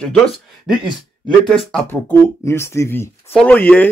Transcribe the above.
Just this is latest Aproko News TV. Follow here.